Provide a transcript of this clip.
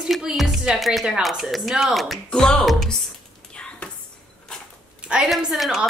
People use to decorate their houses. No. Globes. Yes. Items in an office.